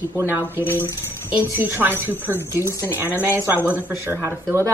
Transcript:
People now getting into trying to produce an anime, so I wasn't for sure how to feel about